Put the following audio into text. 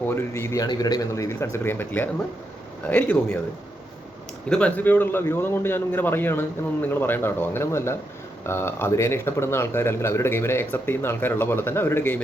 പോലൊരു രീതിയാണ് ഇവരുടെയും എന്നുള്ള രീതിയിൽ കൺസിഡർ ചെയ്യാൻ പറ്റില്ല എന്ന് എനിക്ക് തോന്നിയത്. ഇത് അൻസിബയോടുള്ള വിരോധം കൊണ്ട് ഞാൻ ഇങ്ങനെ പറയുകയാണ് എന്നൊന്നും നിങ്ങൾ പറയണ്ട കേട്ടോ. അങ്ങനെയൊന്നുമല്ല. അവരെ ഇഷ്ടപ്പെടുന്ന ആൾക്കാർ അല്ലെങ്കിൽ അവരുടെ ഗെയിമിനെ അക്സെപ്റ്റ് ചെയ്യുന്ന ആൾക്കാരുള്ള പോലെ തന്നെ അവരുടെ ഗെയിമിനെ